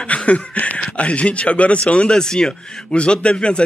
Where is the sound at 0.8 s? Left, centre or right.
Left.